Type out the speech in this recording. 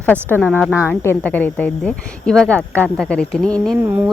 First ನಾನು ಅವ್ರನ್ನ aunty ಅಂತ ಕರೀತಾ ಇದ್ದೆ, ಇವಾಗ ಅಕ್ಕ ಅಂತ ಕರಿತೀನಿ. ಇನ್ನೇನು.